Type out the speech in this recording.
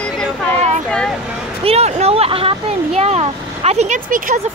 We don't know what happened, yeah. I think it's because of